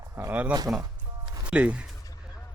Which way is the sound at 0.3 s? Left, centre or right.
Centre.